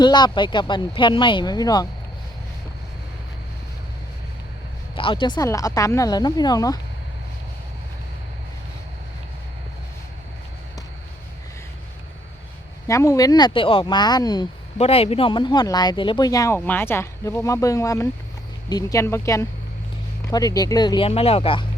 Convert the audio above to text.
ลาบไปกับอันแผ่นไม้แม่พี่น้อง ก็เอาจังสั่นละเอาตามนั่นแหละเนาะพี่น้องเนาะ ยามมื้อเว้นน่ะแต่ออกมาอั่นบ่ได้พี่น้องมันฮ้อนหลายแต่เลยบ่ย่างออกมาจ้ะเลยบ่มาเบิ่งว่ามัน ดินแก่นบ่แก่น พอเด็กๆเลิกเรียนมาแล้วก็